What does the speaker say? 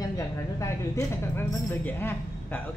Nhanh dần rồi chúng ta đi tiếp thì rất đơn giản ha. Rồi, ok.